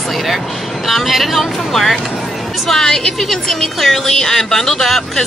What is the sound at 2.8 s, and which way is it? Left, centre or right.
Speech, left.